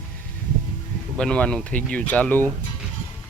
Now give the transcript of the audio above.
બનવાનું થઈ ગયું ચાલુ.